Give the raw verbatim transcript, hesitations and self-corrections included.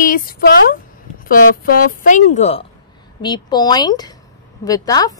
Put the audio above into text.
Is for, for, for finger. We point with our